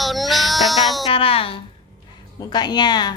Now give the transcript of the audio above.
Kakak sekarang mukanya.